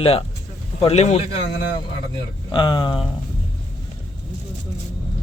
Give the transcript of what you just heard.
ഇല്ല, പള്ളി അങ്ങനെ അടഞ്ഞു കിടക്കും. ആ.